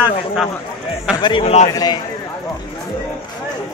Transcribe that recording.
Sabari vlog.